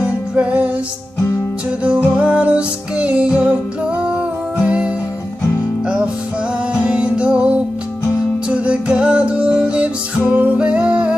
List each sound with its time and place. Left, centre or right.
0.0 s music: centre
2.1 s music: centre
4.6 s music: centre
6.7 s music: centre